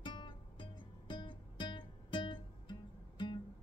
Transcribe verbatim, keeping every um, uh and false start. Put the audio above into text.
(no speech)